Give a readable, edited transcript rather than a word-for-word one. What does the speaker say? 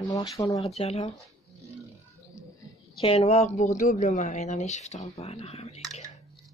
Noir، شوفوا noir ديالها، كاين noir، bordeaux، bleu marine، راني شفتهم. Voilà هاوليك.